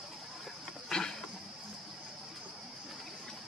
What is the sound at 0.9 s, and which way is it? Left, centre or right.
Insect, centre.